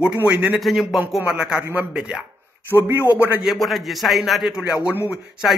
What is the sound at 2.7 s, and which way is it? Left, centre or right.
Speech, right.